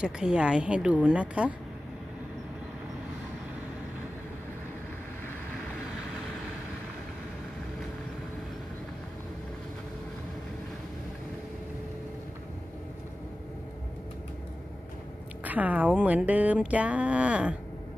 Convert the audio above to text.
จะขยายให้ดูนะคะ ขาวเหมือนเดิมจ้า